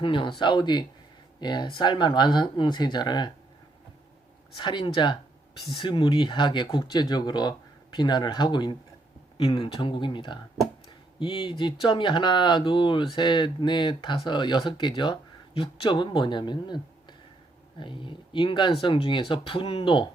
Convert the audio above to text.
대통령 사우디 살만 왕세자를 살인자 비스무리하게 국제적으로 비난을 하고 있는 정국입니다. 이 점이 하나, 둘, 셋, 넷, 다섯, 여섯 개죠. 6점은 뭐냐면은 인간성 중에서 분노.